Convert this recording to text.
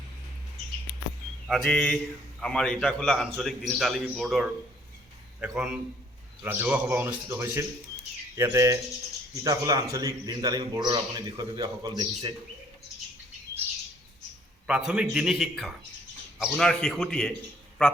আজি আমাৰ ইটাখোলা আঞ্চলিক দিনী তালিমী বৰ্ডৰ এখন ৰাজহুৱা সভা অনুষ্ঠিত হৈছিল। ইয়াতে ইটাখোলা আঞ্চলিক দিনী তালিমী বৰ্ডৰ আপুনি বিষয়ববীয়াসকল দেখিছে। প্ৰাথমিক দিনী শিক্ষা, আপোনাৰ শিশুটিয়ে।